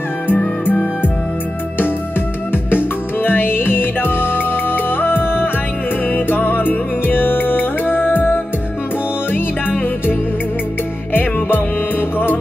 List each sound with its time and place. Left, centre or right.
0.3 s music: left
2.5 s music: left